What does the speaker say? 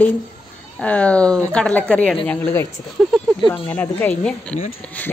കടലക്കറിയാണ് ഞങ്ങൾ കഴിച്ചത്. അപ്പം അങ്ങനെ അത് കഴിഞ്ഞ്.